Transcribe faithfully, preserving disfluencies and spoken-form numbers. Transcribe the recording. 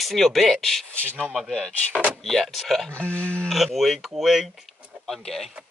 Your bitch. She's not my bitch. Yet. Wink, wink. I'm gay.